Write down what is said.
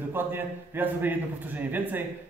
Dokładnie, ja zrobię jedno powtórzenie więcej.